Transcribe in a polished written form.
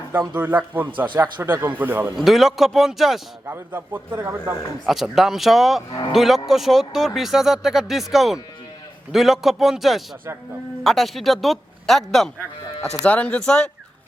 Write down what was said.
একদম 2,50,000, 100 টাকা কম করলে হবে না। 2,50,000। গাভীর দাম, প্রত্যেক গাভীর দাম কমছে। আচ্ছা, দাম সহ 2,70,000, 20,000 টাকা ডিসকাউন্ট, 2,50,000। একদম। 28 লিটার দুধ একদম। আচ্ছা, যারা নিতে চায়।